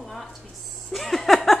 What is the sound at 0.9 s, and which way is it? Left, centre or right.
Speech, centre.